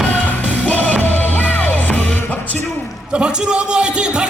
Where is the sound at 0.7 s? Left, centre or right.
Left.